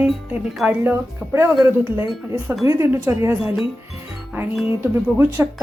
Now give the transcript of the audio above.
ते मी काढलं, कपडे वगैरे धुतले, माझी सगळी दिनचर्या झाली आणि तुम्ही बघूच शकता.